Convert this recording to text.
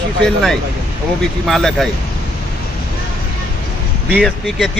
Sale नाही, OBC मालक है। बीएसपी के।